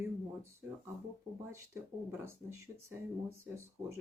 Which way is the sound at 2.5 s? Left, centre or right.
Right.